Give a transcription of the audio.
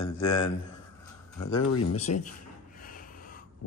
And then, are they already missing?